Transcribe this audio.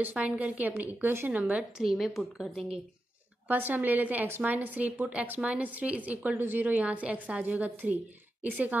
Find करके अपनी equation number 3 में पुट कर देंगे। फर्स्ट हम ले लेते हैं x minus 3, put x minus 3 is equal to 0, यहाँ से x आ जाएगा 3। इसे कहाँ